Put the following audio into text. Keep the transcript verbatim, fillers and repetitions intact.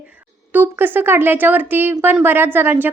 तूप कसं काढलं याच्यावरती पण बऱ्याच जणांच्या.